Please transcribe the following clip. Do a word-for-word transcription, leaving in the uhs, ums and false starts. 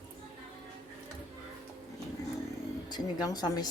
Sinigang sa